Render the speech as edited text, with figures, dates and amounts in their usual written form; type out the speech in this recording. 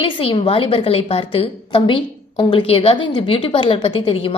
வேலை செய்யும் வாலிபர்களை பார்த்து, தம்பி, உங்களுக்கு ஏதாவது இந்த பியூட்டி பார்லர் பத்தி தெரியுமா?